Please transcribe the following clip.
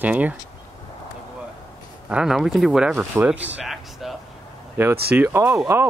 Can't you? Like what? I don't know, we can do whatever, flips. We can do back stuff. Yeah, let's see. Oh, oh!